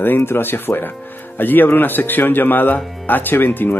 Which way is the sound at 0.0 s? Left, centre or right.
Left.